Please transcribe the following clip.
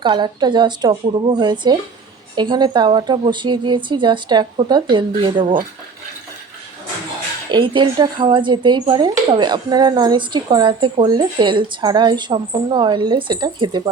কালারটা জাস্ট অপূর্ব হয়েছে। এখানে তাওয়াটা বসিয়ে দিয়েছি, জাস্ট এক ফোঁটা তেল দিয়ে দেবো। এই তেলটা খাওয়া যেতেই পারে, তবে আপনারা ননস্টিক কড়াতে করলে তেল ছাড়াই সম্পূর্ণ অয়েললেস এটা খেতে পারেন।